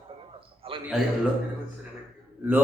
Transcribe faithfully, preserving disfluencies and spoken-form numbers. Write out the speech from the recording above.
అది లో.